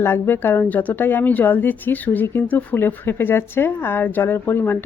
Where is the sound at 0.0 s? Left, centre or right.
Left.